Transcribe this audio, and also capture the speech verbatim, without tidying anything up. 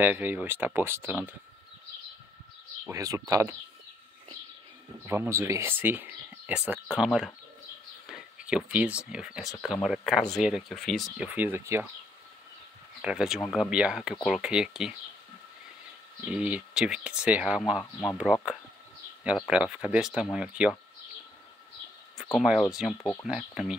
Breve aí vou estar postando o resultado. Vamos ver se essa câmara que eu fiz, eu, essa câmara caseira que eu fiz, eu fiz aqui, ó, através de uma gambiarra que eu coloquei aqui, e tive que serrar uma, uma broca, ela para ela ficar desse tamanho aqui, ó. Ficou maiorzinho um pouco, né, pra mim.